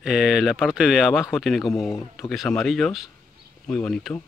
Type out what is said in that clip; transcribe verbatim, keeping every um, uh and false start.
Eh, la parte de abajo tiene como toques amarillos, muy bonito.